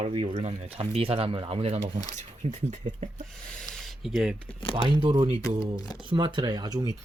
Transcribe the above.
바로 위에 올려놨네요. 잠비 사람은 아무데나 넣어가지고 힘든데. 이게 마인도로니도 수마트라에 아종이.